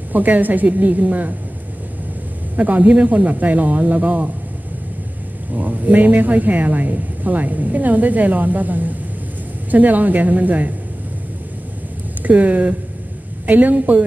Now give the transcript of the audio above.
เพราะแกจะใช้ชีวิตดีขึ้นมาก แต่ก่อนพี่เป็นคนแบบใจร้อนแล้วก็ ไม่ค่อยแคร์อะไรเท่าไหร่ พี่นายมันได้ใจร้อนป่ะตอนเนี้ย ฉันใจร้อนกับแกฉันมั่นใจ คือไอ้เรื่องปืน